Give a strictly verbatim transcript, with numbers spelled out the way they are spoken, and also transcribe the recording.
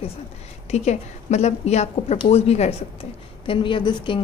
के साथ, ठीक है। मतलब ये आपको प्रपोज भी कर सकते हैं। Then we have this king.